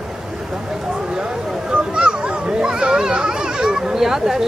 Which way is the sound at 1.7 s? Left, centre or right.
Right.